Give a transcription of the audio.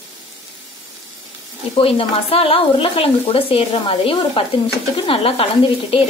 இப்போ இந்த மசாலா உருளைக்கிழங்கு கூட சேர்ற மாதிரி ஒரு 10 நிமிஷத்துக்கு நல்லா கலந்து விட்டுட்டே.